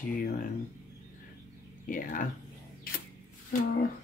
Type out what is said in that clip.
You and yeah. Oh.